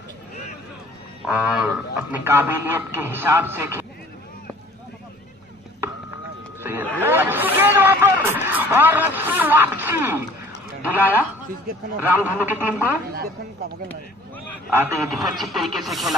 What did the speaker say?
और अपनी काबिलियत के हिसाब से अच्छी गेंद वहां पर और अच्छी वापसी दिलाया रामधनु की टीम को। आते ही डिफेंसिव तरीके से खेला।